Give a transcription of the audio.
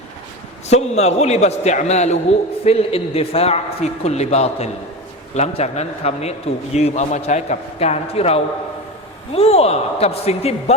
ثم غلب استعماله في الاندفاع في كل باطل หลังจากนั้นคำนี้ถูกยืมเอามาใช้กับการที่เรา มั่วกับสิ่งที่